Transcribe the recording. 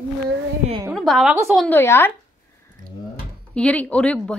तुमने बाबा को सोन दो यार। ये रही, अरे।